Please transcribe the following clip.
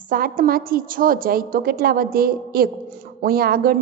7માંથી 6 જાય તો કેટલા વધે? 1. અહીંયા આગળ.